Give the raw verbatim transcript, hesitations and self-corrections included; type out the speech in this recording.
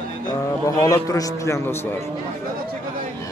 Baholab turishibdi ekan do'stlar.